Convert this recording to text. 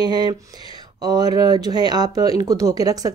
हैं और जो है आप इनको धो के रख सकते।